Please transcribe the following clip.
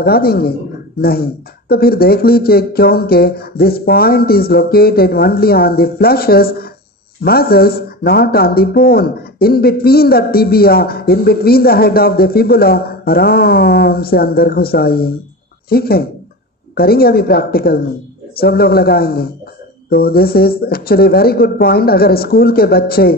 लगा देंगे? नहीं। तो फिर देख लीजिए, क्योंकि this point is located only on the fleshes muscles, not on the bone. In between the tibia, in between the head of the fibula, आराम से अंदर घुसाइए। ठीक है, करेंगे अभी प्रैक्टिकल में, सब लोग लगाएंगे। तो this is actually very good point. अगर स्कूल के बच्चे।